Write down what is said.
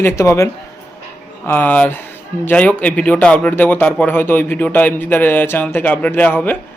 দেখতে পাবেন। আর যাই হোক, এই ভিডিওটা আপলোড দেবো, তারপরে হয়তো ওই ভিডিওটা এমজিদার চ্যানেল থেকে আপলোড দেওয়া হবে।